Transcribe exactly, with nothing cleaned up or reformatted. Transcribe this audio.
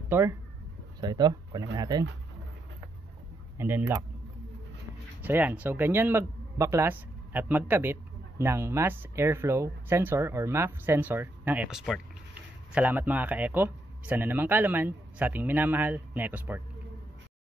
So ito, connect natin. And then lock. So yan, so ganyan magbaklas at magkabit ng mass airflow sensor or M A F sensor ng EcoSport. Salamat mga ka-Eco, isa na namang kaalaman sa ating minamahal na EcoSport.